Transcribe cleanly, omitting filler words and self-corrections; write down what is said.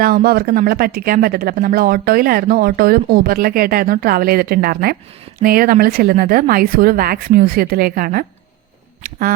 അതാവുമ്പോൾ അവർക്ക് നമ്മളെ പറ്റിക്കാൻ പറ്റത്തില്ല. അപ്പോൾ നമ്മൾ ഓട്ടോയിലായിരുന്നു, ഓട്ടോയിലും ഊബറിലൊക്കെ ആയിട്ടായിരുന്നു ട്രാവൽ ചെയ്തിട്ടുണ്ടായിരുന്നത്. നേരെ നമ്മൾ ചെല്ലുന്നത് മൈസൂർ വാക്സ് മ്യൂസിയത്തിലേക്കാണ്.